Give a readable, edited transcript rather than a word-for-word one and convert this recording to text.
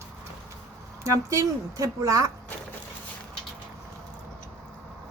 น้ำจิ้มเทมปุระ